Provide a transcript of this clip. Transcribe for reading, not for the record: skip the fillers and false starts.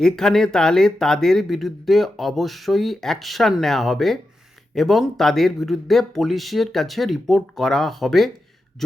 এখানে তাহলে তাদের বিরুদ্ধে অবশ্যই অ্যাকশান নেওয়া হবে এবং তাদের বিরুদ্ধে পুলিশের কাছে রিপোর্ট করা হবে।